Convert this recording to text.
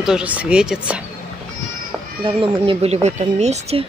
Тоже светится. Давно мы не были в этом месте.